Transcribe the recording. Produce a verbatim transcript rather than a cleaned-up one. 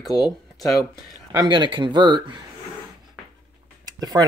Cool. So I'm gonna convert the front.